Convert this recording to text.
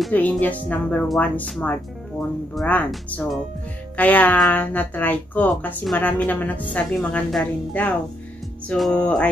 Ito India's number 1 smartphone brand. So, kaya na-try ko kasi marami naman nagsasabi maganda rin daw. So,